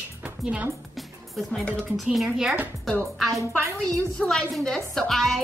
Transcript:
You know, with my little container here. So I'm finally utilizing this. So I